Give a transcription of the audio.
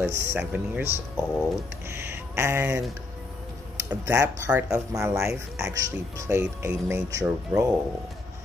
Was 7 years old, and that part of my life actually played a major role.